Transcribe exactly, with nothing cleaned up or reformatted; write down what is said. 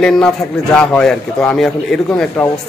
না থাকলে যা হয় আর কি। তো আমি এখন এরকম একটা অবস্থা।